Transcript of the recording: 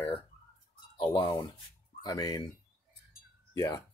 Alone. I mean, yeah.